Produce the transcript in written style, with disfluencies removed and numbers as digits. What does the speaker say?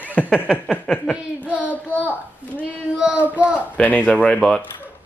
Me robot, me robot. Benny's a robot.